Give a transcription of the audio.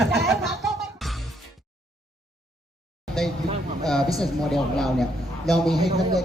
จะให้พักก็ไม่ ในbusiness model ของเราเนี่ย เรามีให้ท่านเลือก